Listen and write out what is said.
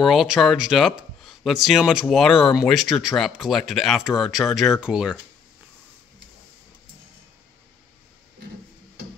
We're all charged up. Let's see how much water our moisture trap collected after our Charge Air Cooler.